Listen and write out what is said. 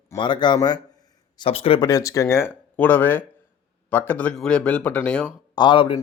மறக்காமல் சப்ஸ்கிரைப் பண்ணி வச்சுக்கோங்க. கூடவே பக்கத்தில் இருக்கக்கூடிய பெல் பட்டனையும் ஆல் அப்படின்ற.